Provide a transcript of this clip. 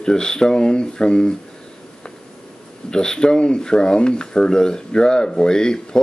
The stone from for the driveway.